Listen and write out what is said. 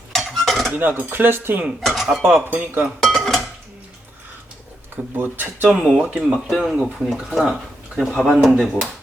리나, 그 클래스팅 아빠가 보니까 그 뭐 채점 뭐 확인 막 뜨는 거 보니까 하나 그냥 봐봤는데 뭐.